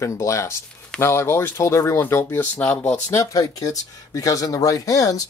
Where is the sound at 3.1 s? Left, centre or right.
Left.